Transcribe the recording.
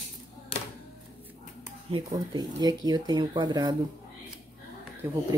Recortei. E aqui eu tenho o quadrado que eu vou